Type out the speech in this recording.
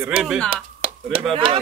Ryby. Ryba była.